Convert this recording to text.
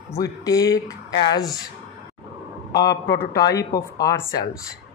We take as a prototype of ourselves.